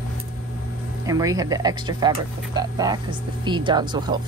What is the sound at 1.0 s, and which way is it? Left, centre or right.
Speech, centre.